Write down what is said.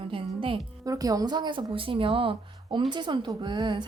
되는데 이렇게 영상에서 보시면 엄지손톱은